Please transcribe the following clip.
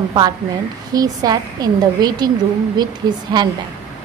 Compartment, he sat in the waiting room with his handbag.